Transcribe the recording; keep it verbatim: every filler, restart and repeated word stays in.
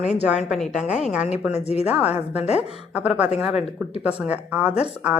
Join பண்ணிட்டாங்க. எங்கள் அண்ணி பொண்ணு ஜீவிதா, அவள் ஹஸ்பண்டு, அப்புறம் பார்த்தீங்கன்னா ரெண்டு குட்டி பசங்க ஆதர்ஸ்.